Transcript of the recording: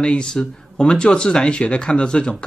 的医师，我们做自然医学的看到这种。